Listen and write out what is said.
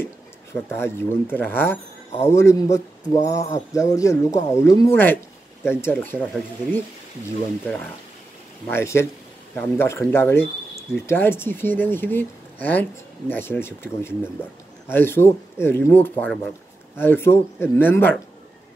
स्वतः जिवंत राहा. अवलंबत्व आपल्यावर जे लोक अवलंबून आहेत त्यांच्या रक्षणासाठी तरी जिवंत राहा. Myself Ramdas Khandagale, retired Chief Engineer Civil and National Safety Council member, also a remote farmer, also a member.